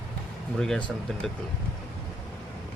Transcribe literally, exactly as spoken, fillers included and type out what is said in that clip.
Murugesan, Dindigul.